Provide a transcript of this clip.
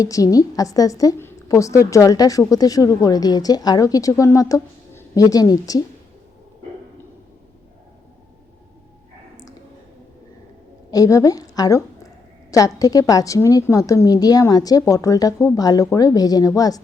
চিনি। আস্তে আস্তে পোস্তর জলটা শুকোতে শুরু করে দিয়েছে। আরও কিছুক্ষণ মতো ভেজে নিচ্ছি। এইভাবে আরও 4 থেকে 5 মিনিট মতো মিডিয়াম আছে পটলটা খুব ভালো করে ভেজে নেবো আস্তে।